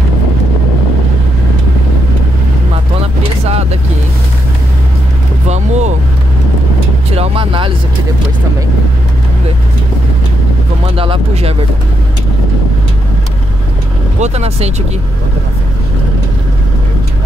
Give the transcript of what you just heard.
Matona pesada aqui, hein? Vamos tirar uma análise aqui depois também. Vamos ver. Vou mandar lá pro Jeverton. Outra nascente aqui. Outra nascente.